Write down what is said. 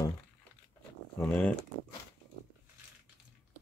In a minute.